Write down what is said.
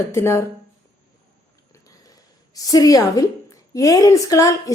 நடத்தினார். சிரியாவில் ஏரியன்ஸ்களால்.